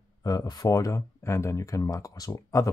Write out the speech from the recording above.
a folder, and then you can mark also other